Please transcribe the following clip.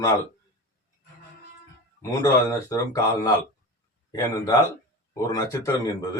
நாள், மூன்றாவது நட்சத்திரம் கால் நாள். ஏனென்றால் ஒரு நட்சத்திரம் என்பது.